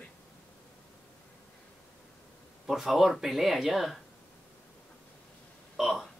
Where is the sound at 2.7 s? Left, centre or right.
Centre.